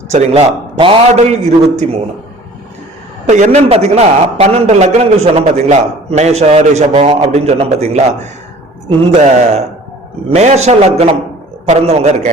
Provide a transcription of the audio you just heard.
சரிங்களா? பாடல் 23. இப்போ என்னன்னு பார்த்தீங்கன்னா 12 லக்னங்கள் சொன்ன பார்த்தீங்களா, மேஷ ரிஷபம் அப்படின்னு சொன்ன பார்த்தீங்களா. இந்த மேஷ லக்னம் பிறந்தவங்க இருக்க.